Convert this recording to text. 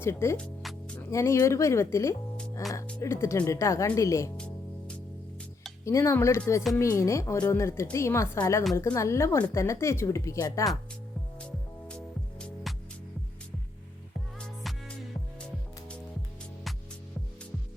വെച്ചിട്ട് ഞാൻ ഈ ഒരു പരുവത്തിൽ എടുത്തിട്ടുണ്ട് കേട്ടോ, കണ്ടില്ലേ? ഇനി നമ്മൾ എടുത്തു വെച്ച മീൻ ഓരോന്നെടുത്തിട്ട് ഈ മസാല നമ്മൾക്ക് നല്ല പോലെ തന്നെ തേച്ച് പിടിപ്പിക്കാം കേട്ടോ.